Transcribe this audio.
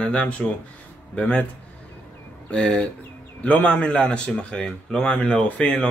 אדם שהוא באמת לא מאמין לאנשים אחרים, לא מאמין לרופאים, לא.